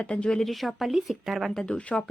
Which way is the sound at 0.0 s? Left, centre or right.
Left.